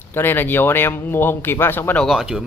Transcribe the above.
Cho nên là nhiều anh em mua không kịp á, xong bắt đầu gọi chửi.